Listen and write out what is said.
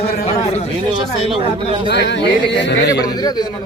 ಏನು ವ್ಯವಸ್ಥೆ ಇಲ್ಲ, ಊಟ.